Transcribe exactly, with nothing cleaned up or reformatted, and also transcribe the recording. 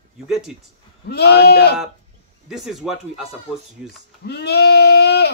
You get it? And uh, this is what we are supposed to use.